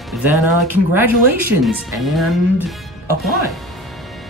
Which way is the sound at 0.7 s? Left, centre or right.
Right.